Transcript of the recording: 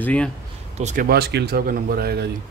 Busy हैं, तो उसके बाद शकील साहब का नंबर आएगा जी।